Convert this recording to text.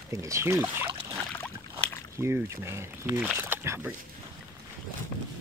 Thing is huge. Huge, man. Huge.